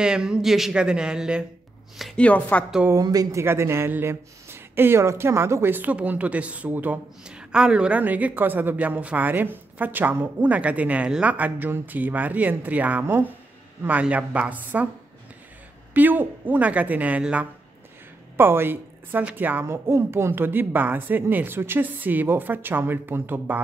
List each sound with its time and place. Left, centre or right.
0.0 s speech: centre
2.1 s chopping: left
3.0 s speech: right
3.4 s speech: right
5.9 s speech: right
7.2 s a woman's voice: centre
8.0 s a woman's voice: right
10.6 s speech: right
15.9 s speech: right
18.3 s a woman's voice: right
19.6 s a woman's voice: right